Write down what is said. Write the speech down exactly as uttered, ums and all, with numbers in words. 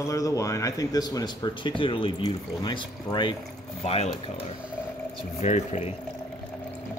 Color of the wine. I think this one is particularly beautiful. Nice bright violet color. It's very pretty.